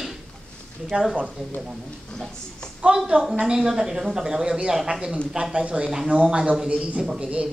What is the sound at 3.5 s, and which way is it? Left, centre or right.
A woman's voice, centre.